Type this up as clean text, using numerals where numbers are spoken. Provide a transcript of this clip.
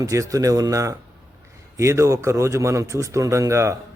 చేస్తూనే ఉన్నా ఏదో ఒక రోజు మనం చూస్తుండగా.